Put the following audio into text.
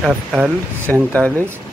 FL 47।